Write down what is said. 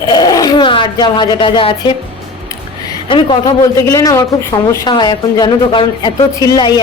আর যা ভাজা টাজা আছে। আমি কথা বলতে গেলে না আমার খুব সমস্যা হয় এখন জানো তো, কারণ এত চিল্লাই।